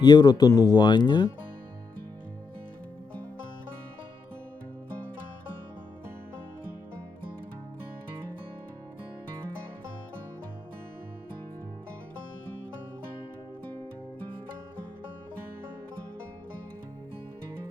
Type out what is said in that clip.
Євротонування.